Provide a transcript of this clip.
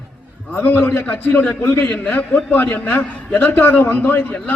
அவங்களுடைய கட்சியினுடைய கொள்கை என்ன, கோட்பாடு என்ன, எதற்காக வந்தோம், இது எல்லா.